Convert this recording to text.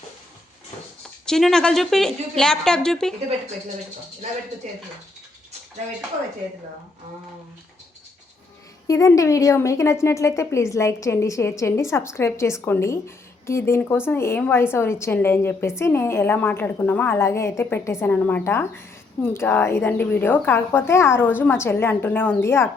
చిన్ను నగలు చూపి, ల్యాప్టాప్ చూపి. ఇటు పెట్టుకో, ఇట్లా పెట్టుకో, ఇలా పెట్టుకో చేతిలో, ఇలా పెట్టుకోవే చేతిలో. ఇదండి వీడియో. మీకు నచ్చినట్లయితే ప్లీజ్ లైక్ చేయండి, షేర్ చేయండి, సబ్స్క్రైబ్ చేసుకోండి. దీనికోసం ఏం వాయిస్ ఓవర్ ఇచ్చానులే అని చెప్పేసి నేను ఎలా మాట్లాడుకున్నామో అలాగే అయితే పెట్టేశాను అనమాట. ఇంకా ఇదండి వీడియో. కాకపోతే ఆ రోజు మా చెల్లి అంటూనే ఉంది.